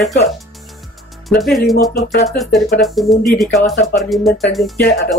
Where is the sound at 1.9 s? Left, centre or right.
Left.